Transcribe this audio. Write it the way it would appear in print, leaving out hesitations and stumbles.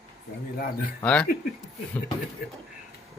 เสือมีราดด้วย ฮะ